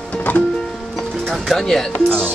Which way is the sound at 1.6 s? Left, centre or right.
Centre.